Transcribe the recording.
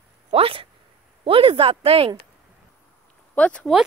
What? What is that thing? What?